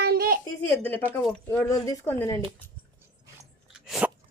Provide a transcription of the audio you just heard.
తీసి ఎద్దులే పక్క పో, ఎవరి తీసుకొని తినండి.